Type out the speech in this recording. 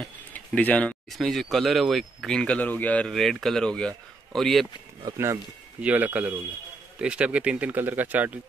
Design. इसमें जो colour है वो एक ग्रीन कलर हो गया, रेड कलर हो गया और ये अपना ये वाला कलर हो गया। तो इस टाइप के तीन तीन कलर का चार्ट।